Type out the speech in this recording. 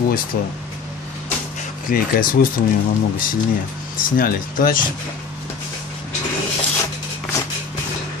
Клейкое свойство у него намного сильнее. Сняли тач.